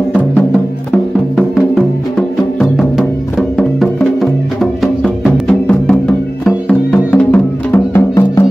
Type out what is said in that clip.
(no speech)